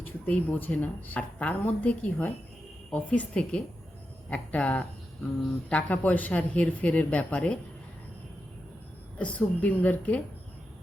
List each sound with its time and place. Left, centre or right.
0.0 s speech: left
9.1 s speech: left